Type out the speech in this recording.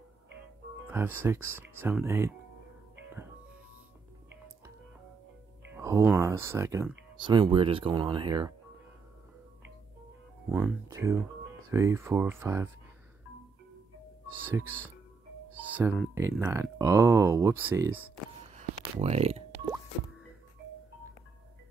5, 6, 7, 8. Hold on a second. Something weird is going on here. 1, 2, 3, 4, 5, 6, 7, 8, 9. Oh, whoopsies. Wait.